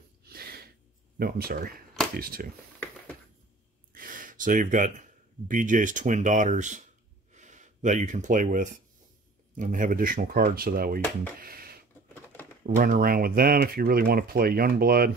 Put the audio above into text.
No, I'm sorry. These two. So you've got BJ's twin daughters that you can play with, and they have additional cards so that way you can run around with them if you really want to play Youngblood.